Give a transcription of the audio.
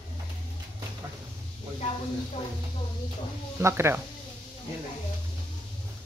No creo.